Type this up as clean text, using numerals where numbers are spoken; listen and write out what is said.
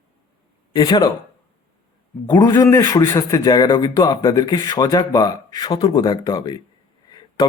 এছাড়াও গুরুজনদের শরীর স্বাস্থ্যের জায়গাটাও কিন্তু আপনাদেরকে সজাগ বা সতর্ক থাকতে হবে। তবে।